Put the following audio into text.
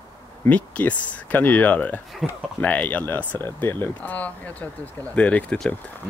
Mickis kan ju göra det. Nej, jag löser det. Det är lugnt. Ja, jag tror att du ska lösa det. Det är riktigt lugnt.